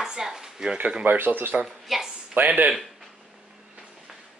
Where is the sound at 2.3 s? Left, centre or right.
Right.